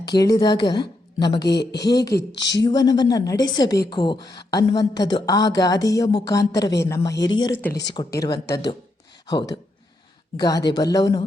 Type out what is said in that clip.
ಕೇಳಿದಾಗ ನಮಗೆ ಹೇಗೆ ಜೀವನವನ್ನು ನಡೆಸಬೇಕು ಅನ್ನುವಂಥದ್ದು ಆ ಗಾದೆಯ ಮುಖಾಂತರವೇ ನಮ್ಮ ಹಿರಿಯರು ತಿಳಿಸಿಕೊಟ್ಟಿರುವಂಥದ್ದು. ಹೌದು, ಗಾದೆ ಬಲ್ಲವನು.